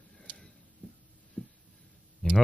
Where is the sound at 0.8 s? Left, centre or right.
Left.